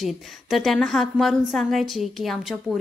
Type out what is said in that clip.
तर त्यांना हाक मारून सांगायची की आमच्या पोरी.